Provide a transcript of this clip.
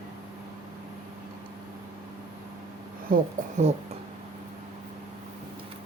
66